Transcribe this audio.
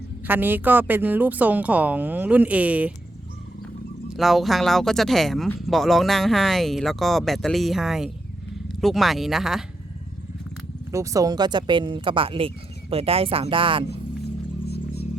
คันนี้ก็เป็นรูปทรงของรุ่น A ทางเราก็จะแถมเบาะรองนั่งให้ แล้วก็แบตเตอรี่ให้ ลูกใหม่นะคะ รูปทรงก็จะเป็นกระบะเหล็กเปิดได้ 3 ด้าน